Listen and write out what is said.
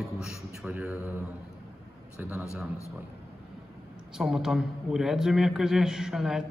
Úgyhogy szerintem ezzel nem lesz baj. Szombaton újra edzőmérkőzésen lehet.